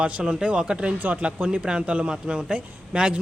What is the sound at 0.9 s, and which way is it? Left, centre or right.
Speech, right.